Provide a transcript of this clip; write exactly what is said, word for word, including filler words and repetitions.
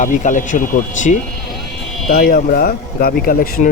গাভী কালেকশন করছি, তাই আমরা গাভী কালেকশনের।